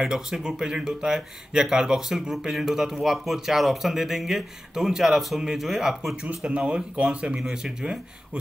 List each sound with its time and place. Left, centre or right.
0.0 s speech: centre
6.2 s speech: centre